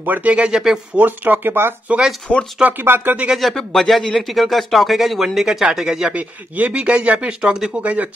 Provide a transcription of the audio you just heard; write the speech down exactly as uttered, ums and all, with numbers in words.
बढ़ते हैं गाइस यहाँ पे फोर्थ स्टॉक के पास। So guys fourth stock की बात करते हैं गाइस यहाँ पे बजाज इलेक्ट्रिकल का स्टॉक है guys, one day का चार्ट है गाइस यहाँ पे। ये भी गाइस यहाँ पे स्टॉक देखो गाइस।